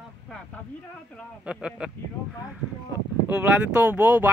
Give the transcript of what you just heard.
Tá virado lá, tirou o barco. O Vlad tombou o barco.